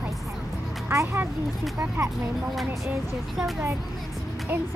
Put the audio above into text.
Playpen. I have the Super Pet Rainbow one. It is just so good.